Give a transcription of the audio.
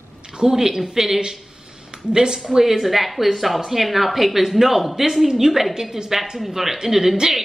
Who didn't finish this quiz or that quiz? So I was handing out papers. No, this means you better get this back to me by the end of the day.